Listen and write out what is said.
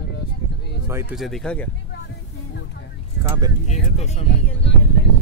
भाई तुझे दिखा क्या? कहाँ पे? ये है तो सामने।